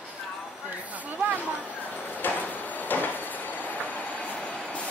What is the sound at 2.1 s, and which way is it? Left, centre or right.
Train, left.